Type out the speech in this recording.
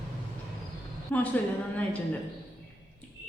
മോശമില്ല, നന്നായിട്ടുണ്ട്.